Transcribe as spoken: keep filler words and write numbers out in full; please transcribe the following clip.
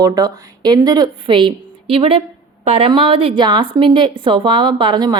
Photo, എന്തൊരു fame. ഇവിടെ പരമാവധി ജാസ്മിന്റെ സ്വഭാവം പറഞ്ഞു.